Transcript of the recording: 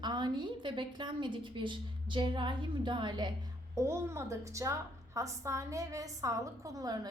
Ani ve beklenmedik bir cerrahi müdahale olmadıkça hastane ve sağlık konularına.